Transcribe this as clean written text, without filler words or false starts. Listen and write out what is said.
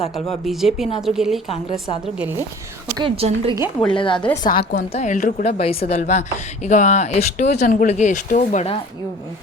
ಸಾಕಲ್ವಾ? ಬಿಜೆಪಿನಾದರೂ ಗೆಲ್ಲಿ, ಕಾಂಗ್ರೆಸ್ ಆದರೂ ಗೆಲ್ಲಿ, ಓಕೆ, ಜನರಿಗೆ ಒಳ್ಳೆಯದಾದರೆ ಸಾಕು ಅಂತ ಎಲ್ಲರೂ ಕೂಡ ಬಯಸೋದಲ್ವಾ? ಈಗ ಎಷ್ಟೋ ಜನಗಳಿಗೆ ಎಷ್ಟೋ ಬಡ.